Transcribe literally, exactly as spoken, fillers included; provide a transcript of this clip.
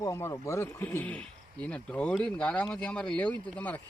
અમારો બરદ ખૂટી ગયો, એને ઢોળીને ગારામાંથી અમારે લેવી ને તો તમારે.